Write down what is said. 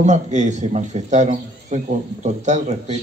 Forma que se manifestaron fue con total respeto.